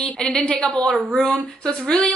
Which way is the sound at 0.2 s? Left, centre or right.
Centre.